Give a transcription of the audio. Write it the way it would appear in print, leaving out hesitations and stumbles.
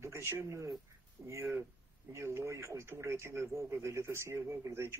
Duke qenë një lloj kulture e tillë e vogël dhe letërsi e vogël dhe.